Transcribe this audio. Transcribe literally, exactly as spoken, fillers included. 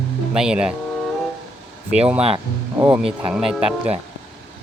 นี่เลย เฟี้ยวมาก โอ้ มีถังในตัดด้วย